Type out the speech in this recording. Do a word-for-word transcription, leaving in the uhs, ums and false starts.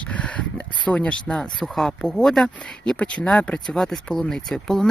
Соняшна суха погода, і починаю працювати з полуницею. Полуниця.